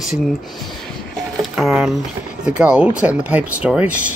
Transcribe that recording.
In the gold and the paper storage.